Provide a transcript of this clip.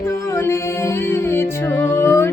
তোলে।